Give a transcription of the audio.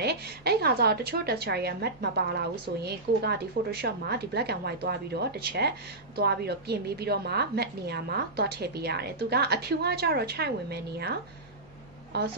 အဲ့ခါကျတော့တချို့ texture တွေက mask မပါလာဘူးဆိုရင်ကိုကဒီ Photoshop မှာဒီ black and white သွားပြီးတော့တစ်ချက်သွားပြီးတော့ပြင်ပေးပြီးတော့မှ mask နေရာမှာသွားထည့်ပေးရတယ်။သူကအဖြူကကြတော့ချိုင့်ဝင်မဲ့နေရာအော်။